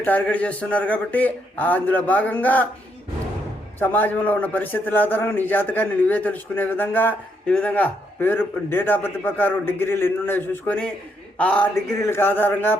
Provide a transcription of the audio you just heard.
Target చేస్తున్నారు. కాబట్టి అందులో భాగంగా సమాజంలో ఉన్న పరిస్థితుల ఆధారంగా నీ జాతకాన్ని నువ్వే తెలుసుకునే విధంగా ఈ విధంగా పేరు, date of birth ప్రకారం డిగ్రీలు ఎన్ని ఉన్నాయో చూసుకొని ఆ డిగ్రీలకు ఆధారంగా.